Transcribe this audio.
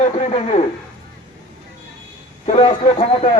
নৌকরি দেঙ্গে। চলে আসলো ক্ষমতায়।